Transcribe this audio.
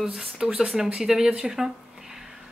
To už zase nemusíte vidět všechno.